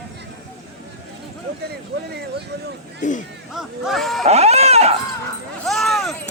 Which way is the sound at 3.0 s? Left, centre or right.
Left.